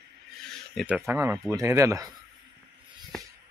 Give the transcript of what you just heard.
Neta thang nangpu thekthedetlo.